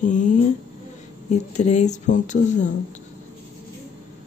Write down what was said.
E 3 pontos altos.